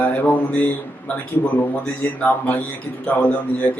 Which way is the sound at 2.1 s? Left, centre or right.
Left.